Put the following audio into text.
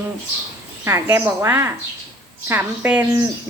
ค่ะแกบอกว่า ค่ะมันเป็น